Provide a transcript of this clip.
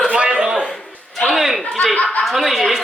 좋아해서 저는 이제.